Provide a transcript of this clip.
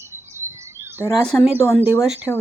तर असं मी 2 दिवस ठेवलं.